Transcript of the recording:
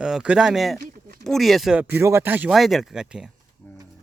그 다음에 뿌리에서 비료가 다시 와야 될 것 같아요.